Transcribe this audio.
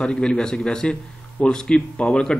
सारी की वैल्यू वैसे की वैसे, और उसकी पावर का।